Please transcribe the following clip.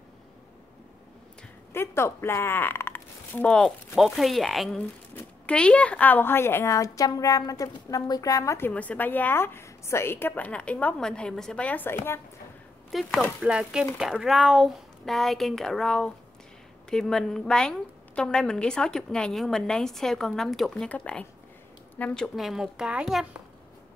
Tiếp tục là bột, bột theo dạng ký á, bột theo dạng 100 gram, 550 gram á, thì mình sẽ bán giá sỉ. Các bạn nào inbox mình thì mình sẽ bán giá sỉ nha. Tiếp tục là kem cạo râu. Đây, kem cạo râu thì mình bán trong đây mình ghi 60 ngàn nhưng mình đang sale còn 50 nha các bạn, 50 ngàn một cái nha.